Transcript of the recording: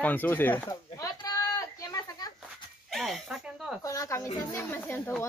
Con Susi. Otro, ¿quién más acá? Vaya, saquen dos. Con la camisa sí me siento bonita.